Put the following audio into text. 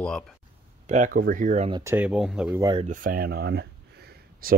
Up. Back over here on the table that we wired the fan on. So.